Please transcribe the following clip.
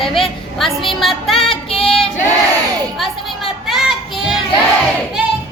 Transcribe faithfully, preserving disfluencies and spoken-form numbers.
Vasavi ಮಾತಾ ಕಿ, Vasavi ಮಾತಾ ಕಿ.